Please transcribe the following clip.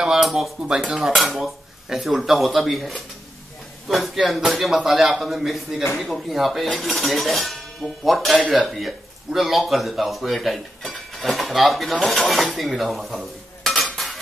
हमारा बॉक्स को by chance आपका बॉक्स ऐसे उल्टा होता भी है तो इसके अंदर के मसाले आपस में मिक्स नहीं करेंगे, क्योंकि यहाँ पे एक जो प्लेट है वो बहुत टाइट हो जाती है, पूरा लॉक कर देता है उसको एयर टाइट, ताकि खराब भी ना हो और मिक्सिंग भी ना हो मसालों की।